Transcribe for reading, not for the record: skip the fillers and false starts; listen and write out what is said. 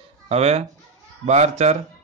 હવે 12 4.